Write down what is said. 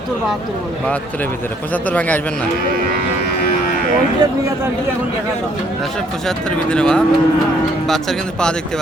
72। 72-এর ভিতরে। 75 ভাঙে আসবেন না? দর্শক, 75-এর ভিতরে মা বাচ্চার কিন্তু পা দেখতে।